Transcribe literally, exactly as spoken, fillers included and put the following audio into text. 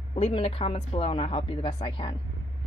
Leave them in the comments below and I'll help you the best I can.